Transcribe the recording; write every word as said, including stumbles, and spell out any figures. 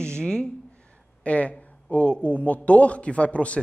Dirigir é o, o motor que vai processar.